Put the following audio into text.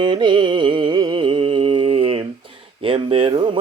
எம்பெருமானே.